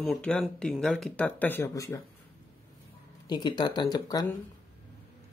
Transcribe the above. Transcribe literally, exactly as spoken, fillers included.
Kemudian tinggal kita tes ya bos ya. Ini kita tancapkan.